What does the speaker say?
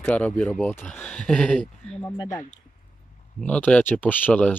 Robi robotę. Nie mam medali. No to ja cię poszczelę.